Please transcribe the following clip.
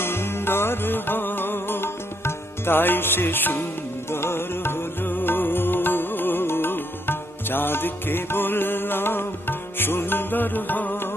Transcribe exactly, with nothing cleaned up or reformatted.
সুন্দর হও, তাই সে সুন্দর হলো। চাঁদকে বললাম সুন্দর হও।